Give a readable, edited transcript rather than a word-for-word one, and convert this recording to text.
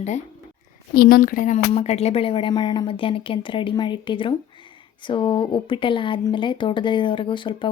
ಇನ್ನೊಂದು ಕಡೆ ನಮ್ಮಮ್ಮ ಕಡಲೆಬೇಳೆ ವಡೆ ಮಾಡೋಣ ಮಧ್ಯಾಹ್ನಕ್ಕೆ ಅಂತ ರೆಡಿ ಮಾಡಿಟ್ಟಿದ್ರು. ಸೊ ಉಪ್ಪಿಟ್ಟೆಲ್ಲ ಆದಮೇಲೆ ತೋಟದಲ್ಲಿರೋರಿಗೂ ಸ್ವಲ್ಪ.